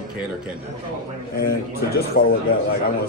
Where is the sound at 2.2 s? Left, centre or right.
Left.